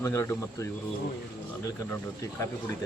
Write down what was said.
ರೆಡ್ಡಿ ಮತ್ತು ಇವರು ನೀಲಕಂಠ ಕಾಫಿ ಕುಡಿತಾ.